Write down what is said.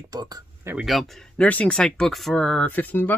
Book. There we go. Nursing psych book for 15 bucks.